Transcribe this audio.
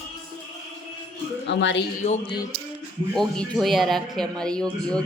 અમારી યોગી ઓગી જોયા રાખે, અમારી યોગી.